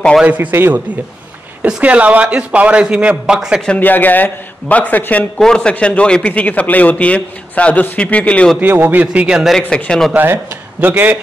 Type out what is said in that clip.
Power IC से ही होती है। इसके अलावा इस पावर आईसी में बक सेक्शन दिया गया है। बक section, core section जो एपीसी की सप्लाई होती है, जो सीपीयू के लिए होती है, वो भी इसी के अंदर एक सेक्शन होता है जो कि।